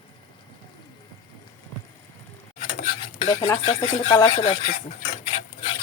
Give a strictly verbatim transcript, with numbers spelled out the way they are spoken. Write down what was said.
দেখেন আস্তে আস্তে কিন্তু কালার চলে আসতেছে।